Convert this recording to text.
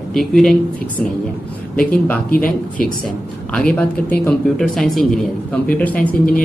TQ rank fix नहीं है, लेकिन बाकी रैंक फिक्स है। आगे बात करते हैं computer science engineering. Computer science engineering।